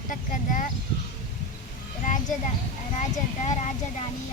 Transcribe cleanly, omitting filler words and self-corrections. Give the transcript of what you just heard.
ಕರ್ನಾಟಕದ ರಾಜ್ಯದ ರಾಜಧಾನಿ.